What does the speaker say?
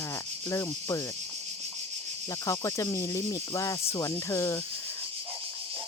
เริ่มเปิด แล้วเขาก็จะมี limit ว่าสวนเธอ